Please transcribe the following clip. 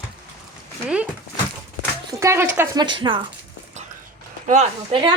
Цукерочка смачна. Ладно, беремо.